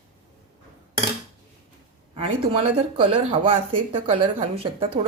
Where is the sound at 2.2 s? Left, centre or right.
Right.